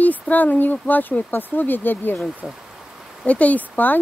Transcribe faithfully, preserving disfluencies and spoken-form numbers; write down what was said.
Страны не выплачивают пособия для беженцев? Это Испания.